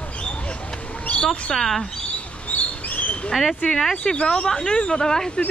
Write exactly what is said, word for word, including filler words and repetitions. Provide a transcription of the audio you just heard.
Tof zo. En is er een nice vuilbak nu voor de weg te doen?